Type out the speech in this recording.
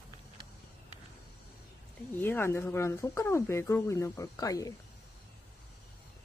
이해가 안 돼서 그러는데 손가락을 왜 그러고 있는 걸까, 얘?